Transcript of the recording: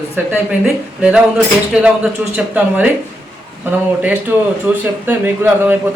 Set అయిపోయింది. ఇప్పుడు ఎలా ఉందో, టేస్ట్ ఎలా ఉందో చూసి చెప్తాను. మరి మనము టేస్ట్ చూసి చెప్తే మీకు కూడా అర్థమైపోతుంది.